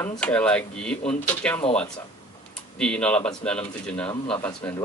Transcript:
Sekali lagi untuk yang mau WhatsApp di 089676 892.